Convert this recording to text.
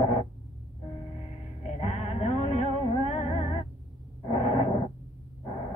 And I don't know why.